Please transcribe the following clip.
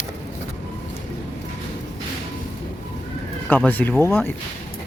Кава зі Львова.